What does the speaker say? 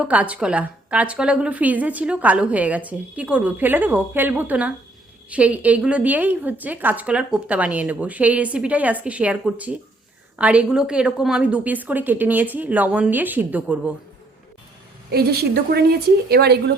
কাঁচকলাগুলো ফ্রিজে ছিল, কালো হয়ে গেছে। কি করব, ফেলে দেবো? ফেলবো তো না। এইগুলো দিয়েই হচ্ছে কাঁচকলার কোপ্তা বানিয়ে নেবো। সেই রেসিপিটাই আজকে শেয়ার করছি। আর এগুলোকে এরকম আমি দু পিস করে কেটে নিয়েছি, লবণ দিয়ে সিদ্ধ করব। এই যে সিদ্ধ করে নিয়েছি, এবার এগুলো।